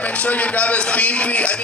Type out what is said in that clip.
Make sure you grab his pee.